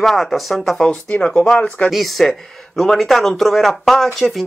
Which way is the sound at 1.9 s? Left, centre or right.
Centre.